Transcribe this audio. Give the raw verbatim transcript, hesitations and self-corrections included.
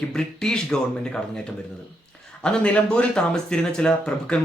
British government കടന്നുകയറ്റം വരുന്നത്. അന്ന് നിലമ്പൂരിൽ താമസിച്ചിരുന്ന ചില പ്രഭുക്കന്മാർ.